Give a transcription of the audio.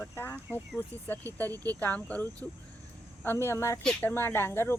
હું કૃષિ સખી તરીકે કામ કરું છું. અમે અમારા ખેતરમાં ડાંગર.